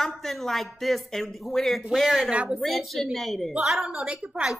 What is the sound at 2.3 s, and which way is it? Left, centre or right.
Speech, right.